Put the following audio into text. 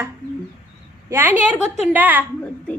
ಯಾನ್ ಏರ್ ಗೊತ್ತುಂಡಾ? ಗೊತ್ತಿಲ್ಲ.